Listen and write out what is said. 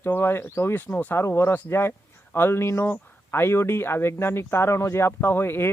24નું સારું વરસ જાય. અલનીનો, આઈઓડી આ વૈજ્ઞાનિક તારણો જે આપતા હોય એ.